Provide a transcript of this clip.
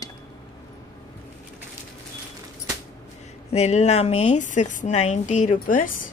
இது எல்லாமே 690 ருபீஸ்.